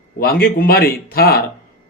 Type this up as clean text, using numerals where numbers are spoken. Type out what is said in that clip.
वांगी कुंभारी, थार.